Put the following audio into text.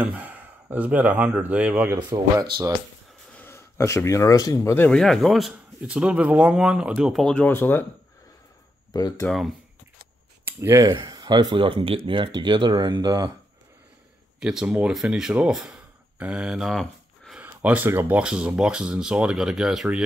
There's about 100 there, but I got to fill that, so that should be interesting. But there we are, guys. It's a little bit of a long one. I do apologise for that. But yeah, hopefully I can get my act together and get some more to finish it off. And I still got boxes and boxes inside I got to go through yet.